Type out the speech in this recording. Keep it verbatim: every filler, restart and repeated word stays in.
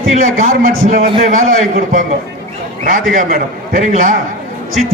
சிட்டில கார்மெண்ட்ஸ்ல வந்து வேலை வாங்கி கொடுப்பாங்க ராதிகா மேடம், தெரியுங்களா? சித்தி.